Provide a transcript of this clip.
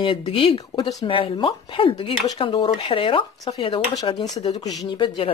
الدقيق ودرت معاه الماء بحال الدقيق باش كندوروا الحريره. صافي هذا هو باش غادي نسد هذوك الجنيبات ديال.